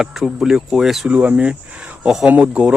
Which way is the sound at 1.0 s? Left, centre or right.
Centre.